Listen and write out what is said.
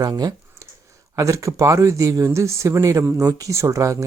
அதற்கு பார்வதி தேவி வந்து சிவனிடம் நோக்கி சொல்கிறாங்க.